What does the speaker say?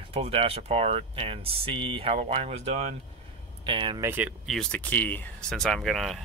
Pull the dash apart and see how the wiring was done and make it use the key, since I'm gonna